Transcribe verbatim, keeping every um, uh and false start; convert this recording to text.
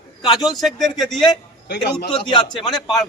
কাজল শেখদেরকে দিয়ে এর উত্তর দিয়ে যাচ্ছে, মানে।